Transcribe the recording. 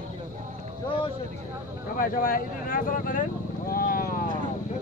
সবাই সবাই একটু নাড়াচাড়া করেন।